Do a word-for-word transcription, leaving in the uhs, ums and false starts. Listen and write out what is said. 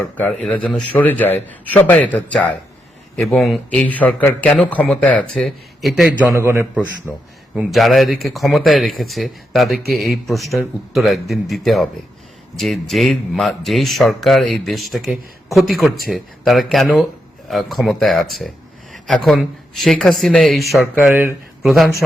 সরকার, এরা যেন সরে যায়, সবাই এটা চায়। এবং এই সরকার কেন ক্ষমতায় আছে, এটাই জনগণের প্রশ্ন। এবং যারা এদেরকে ক্ষমতায় রেখেছে তাদেরকে এই প্রশ্নের উত্তর একদিন দিতে হবে যে যেই যেই সরকার এই দেশটাকে ক্ষতি করছে তারা কেন ক্ষমতায় আছে। এখন শেখ হাসিনা এই সরকারের প্রধান।